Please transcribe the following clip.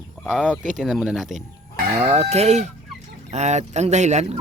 Okay, tingnan muna natin. Okay. At ang dahilan,